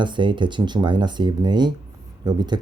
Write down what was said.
A 대칭축 마이너스 2분의 2, 요 밑에.